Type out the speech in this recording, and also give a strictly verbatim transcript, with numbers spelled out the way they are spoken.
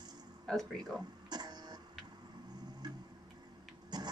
That was pretty cool.